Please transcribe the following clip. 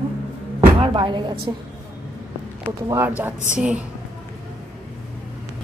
আবার বাইরে গেছে, কতবার যাচ্ছি।